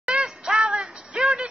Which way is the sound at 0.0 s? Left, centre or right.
Centre.